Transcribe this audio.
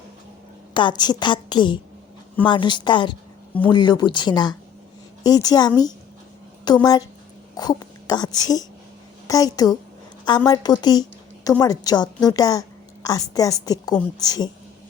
কাছে থাকলে মানুষ তার মূল্য বোঝে না। এই যে আমি তোমার খুব কাছে, তাই তো আমার প্রতি তোমার যত্নটা আস্তে আস্তে কমছে।